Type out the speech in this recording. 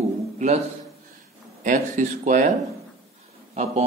Plus x square upon.